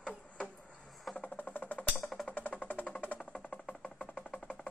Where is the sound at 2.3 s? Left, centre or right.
Left.